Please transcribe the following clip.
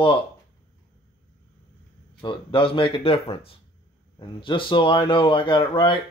Up. So it does make a difference. And just so I know I got it right,